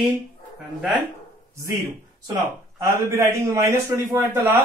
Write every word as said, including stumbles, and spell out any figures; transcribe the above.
And then zero. So now I will be writing minus twenty-four at the last.